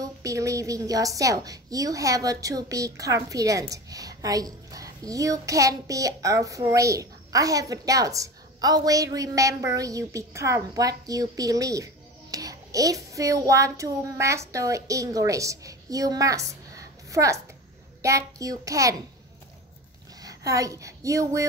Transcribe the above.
Believe in yourself. You have to be confident. You can be afraid. I have doubts. Always remember you become what you believe. If you want to master English, you must first that you can. You will.